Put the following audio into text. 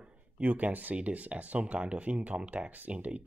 You can see this as some kind of income tax in the